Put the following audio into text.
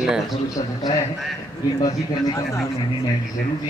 भरोसा जताया है। गेंदबाजी करने का उन्होंने निर्णय जरूर।